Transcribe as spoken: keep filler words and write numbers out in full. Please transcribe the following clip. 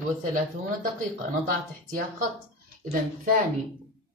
وثلاثون دقيقة، نضع تحتها خط. إذا ثاني.